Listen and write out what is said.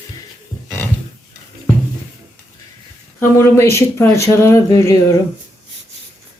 Hamurumu eşit parçalara bölüyorum.